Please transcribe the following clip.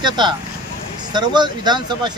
स्वच्छता सर्व विधानसभा.